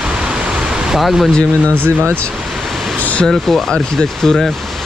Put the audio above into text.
Tak będziemy nazywać wszelką architekturę.